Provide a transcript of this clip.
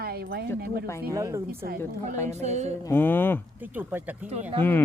ไว้ จุดธูปไปไง แล้วลืมซื้อ จุดธูปไปแล้วไม่ได้ซื้อไง อ๋อ ที่จุดไปจากที่เนี่ย อืม